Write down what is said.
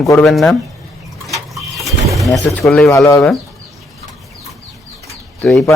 করবেন না, মেসেজ করলেই ভালো হবে। তো এই।